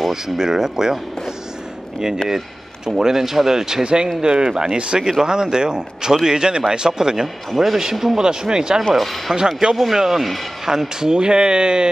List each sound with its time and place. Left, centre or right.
0.1 s speech: centre
2.2 s a man's voice: centre
3.8 s speech: right
7.5 s a man's voice: centre
8.2 s speech: right
8.9 s speech: centre
9.6 s speech: right
9.9 s a man's voice: centre; by 11.9 s right